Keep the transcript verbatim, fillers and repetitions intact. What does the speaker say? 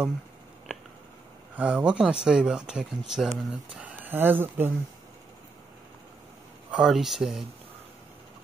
Um, uh, what can I say about Tekken seven? It hasn't been already said.